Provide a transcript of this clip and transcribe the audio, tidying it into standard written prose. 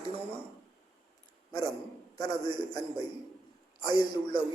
காட்டினோமா? மரம் தனது அன்பை அயலில் உள்ள.